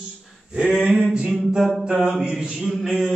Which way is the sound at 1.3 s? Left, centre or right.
Centre.